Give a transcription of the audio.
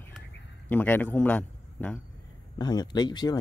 Nhưng mà cây nó cũng không lên. Đó, nó hơi nghịch lý chút xíu là.